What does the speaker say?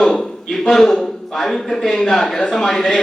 ಇಬ್ಬರು ಪಾವಿತ್ರ್ಯತೆಯಿಂದ ಕೆಲಸ ಮಾಡಿದರೆ.